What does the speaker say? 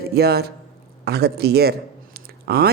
யார்? அகத்தியர்.